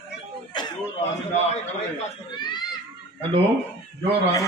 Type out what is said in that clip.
जो राम का कर रहे हैं, हेलो, जो राम।